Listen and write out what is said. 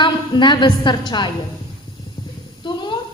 Нам не вистачає. Тому